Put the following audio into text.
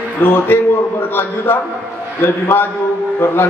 Luwu Timur berkelanjutan, lebih maju, berlanjut.